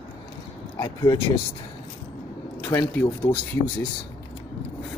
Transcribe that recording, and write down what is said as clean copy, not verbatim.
I purchased 20 of those fuses.